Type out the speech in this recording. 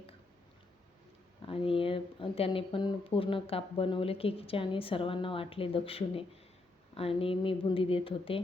आणि त्याने पण पूर्ण काप बनवले केकचे आणि सर्वांना वाटले दक्षूने आणि मी बुंदी देत होते.